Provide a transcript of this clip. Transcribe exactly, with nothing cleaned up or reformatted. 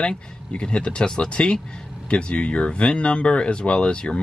You can hit the Tesla T, gives you your V I N number as well as your